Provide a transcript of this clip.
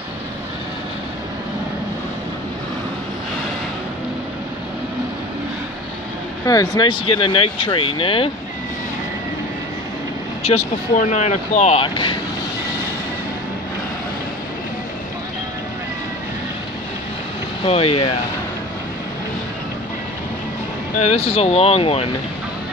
Alright, it's nice to get in a night train, eh? Just before 9 o'clock. Oh yeah. This is a long one.